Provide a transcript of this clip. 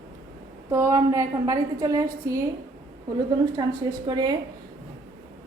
তো আমরা এখন বাড়িতে চলে আসছি হলুদ অনুষ্ঠান শেষ করে।